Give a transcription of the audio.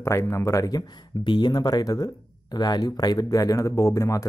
Prime number ആയിരിക്കും. B എന്ന് പറയുന്നത് value private value ആണ്, അത് ബോബിന് മാത്രമേ.